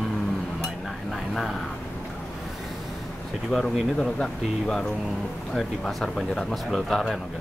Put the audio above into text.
Enak, enak, enak. Jadi warung ini terletak di Pasar Banjaratma sebelah utara ya, Nok ya.